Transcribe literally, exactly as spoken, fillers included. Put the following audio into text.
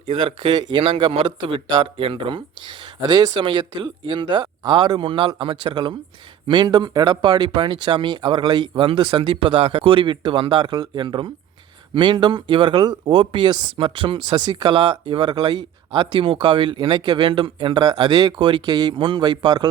இதற்கு இணங்க மறுத்துவிட்டார் என்றும், அதே சமயத்தில் இந்த ஆறு முன்னாள் அமைச்சர்களும் மீண்டும் எடப்பாடி பழனிசாமி அவர்களை வந்து சந்திப்பதாக கூறிவிட்டு வந்தார்கள் என்றும், மீண்டும் இவர்கள் ஓபிஎஸ் மற்றும் சசிகலா இவர்களை அதிமுகவில் இணைக்க வேண்டும் என்ற அதே கோரிக்கையை முன் வைப்பார்கள்.